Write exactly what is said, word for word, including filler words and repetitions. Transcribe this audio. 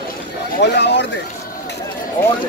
Hola, orde. Orde.